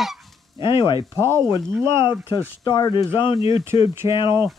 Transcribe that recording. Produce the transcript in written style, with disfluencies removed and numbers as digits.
Anyway, Paul would love to start his own YouTube channel.